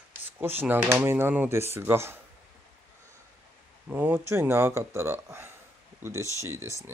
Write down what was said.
少し長めなのですが、もうちょい長かったら嬉しいですね。